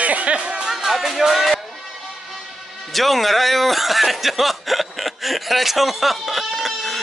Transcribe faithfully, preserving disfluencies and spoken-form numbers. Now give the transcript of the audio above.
Happy New Year! Jong, aray mo. Jong. Aray, Jong.